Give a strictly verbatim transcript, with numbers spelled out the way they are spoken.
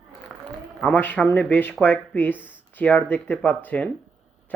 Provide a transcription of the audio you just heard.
আমার সামনে বেশ কয়েক পিস চেয়ার দেখতে পাচ্ছেন।